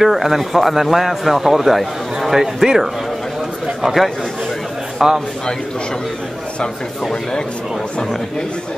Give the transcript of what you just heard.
And then Lance, and then I'll call it a day. Okay, Dieter. Okay. Trying to show me something for an ex or something.